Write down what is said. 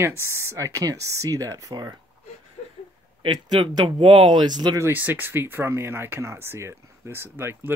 I can't see that far. The wall is literally 6 feet from me and I cannot see it. This, like,